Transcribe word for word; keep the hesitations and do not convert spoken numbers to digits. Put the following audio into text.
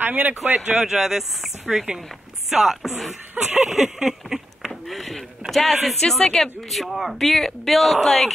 I'm gonna quit Joja. This freaking sucks. Jazz, it's just like a beer build like.